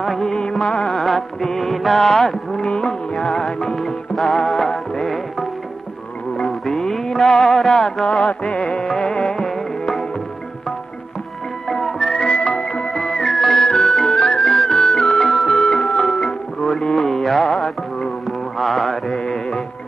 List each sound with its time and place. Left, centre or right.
0.0 s music: centre
0.3 s music: left
6.4 s music: centre
8.5 s music: left
8.8 s music: centre
11.7 s whistling: centre
12.3 s music: centre
18.6 s mantra: centre